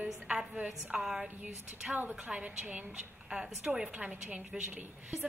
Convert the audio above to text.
Those adverts are used to tell the climate change, the story of climate change visually. It's a